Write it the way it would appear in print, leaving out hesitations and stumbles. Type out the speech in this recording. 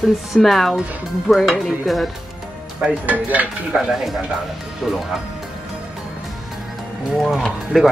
And smells really good. 最簡單，很簡單啦，做龍蝦。哇！呢個。